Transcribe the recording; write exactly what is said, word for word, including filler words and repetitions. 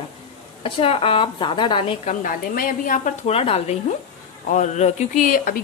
अच्छा, आप ज़्यादा डालें कम डालें, मैं अभी यहाँ पर थोड़ा डाल रही हूँ, और क्योंकि अभी।